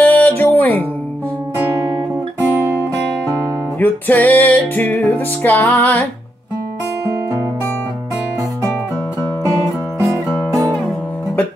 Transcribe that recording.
Your wings, you'll take to the sky. But